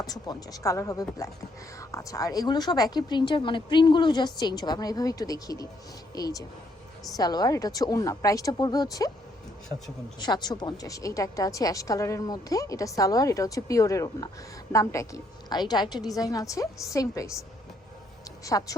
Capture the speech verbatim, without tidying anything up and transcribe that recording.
সাতশো পঞ্চাশ, কালার হবে ব্ল্যাক। আচ্ছা, আর এগুলো সব একই প্রিন্টের, মানে প্রিন্টগুলো জাস্ট চেঞ্জ হবে। আমরা এভাবে একটু দেখিয়ে দিই। এই যে সালোয়ার, এটা হচ্ছে ওড়না। প্রাইসটা পড়বে হচ্ছে সাতশো পঞ্চাশ। সাতশো পঞ্চাশ। এইটা একটা আছে অ্যাশ কালারের মধ্যে, এটা সালোয়ার, এটা হচ্ছে পিওরের ওড়না, দামটা কি। আর এটা আরেকটা ডিজাইন আছে, সেম প্রাইস সাতশো।